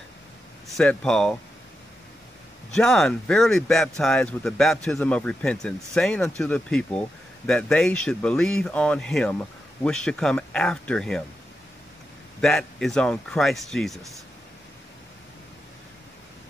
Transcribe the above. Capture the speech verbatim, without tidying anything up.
Said Paul, John verily baptized with the baptism of repentance, saying unto the people that they should believe on him which should come after him. That is on Christ Jesus.